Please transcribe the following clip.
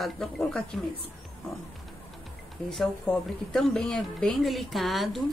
Vou colocar aqui mesmo, ó. Esse é o cobre que também é bem delicado.